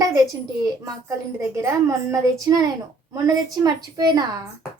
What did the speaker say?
తెచ్చింటి మా అక్కల ఇంటి దగ్గర. మొన్న తెచ్చిన నేను, మొన్న తెచ్చి మర్చిపోయినా.